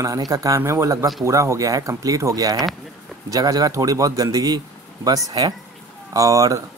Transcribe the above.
बनाने का काम है वो लगभग पूरा हो गया है, कंप्लीट हो गया है। जगह जगह थोड़ी बहुत गंदगी बस है और।